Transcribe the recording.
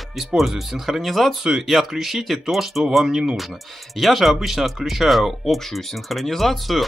Используют синхронизацию и отключите то, что вам не нужно. Я же обычно отключаю общую синхронизацию.